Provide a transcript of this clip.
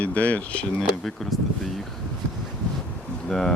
Ідея, чи не використати їх для.